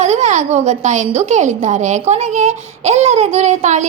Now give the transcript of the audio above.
ಮದುವೆ ಆಗೋಗತ್ತಾ ಎಂದು ಕೇಳಿದ್ದಾರೆ. ಕೊನೆಗೆ ಎಲ್ಲರೆದುರೇ ತಾಳಿ.